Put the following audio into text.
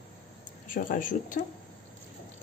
Je rajoute.